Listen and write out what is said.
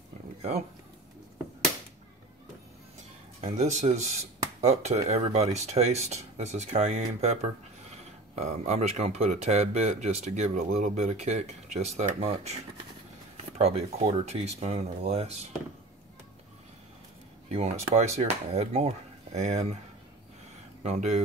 There we go. And this is up to everybody's taste. This is cayenne pepper. I'm just going to put a tad bit just to give it a little bit of kick, just that much. Probably a quarter teaspoon or less. If you want it spicier, add more. And I'm going to do